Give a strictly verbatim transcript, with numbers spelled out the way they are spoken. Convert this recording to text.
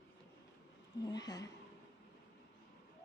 นี่นะคะ